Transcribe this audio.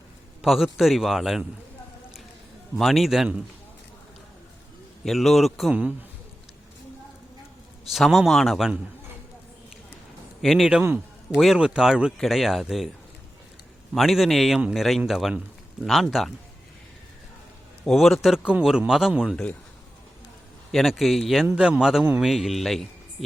பகுத்தறிவாளன், மனிதன், எல்லோருக்கும் சமமானவன். என்னிடம் உயர்வு தாழ்வு கிடையாது. மனிதநேயம் நிறைந்தவன் நான் தான். ஒவ்வொருத்தருக்கும் ஒரு மதம் உண்டு. எனக்கு எந்த மதமுமே இல்லை.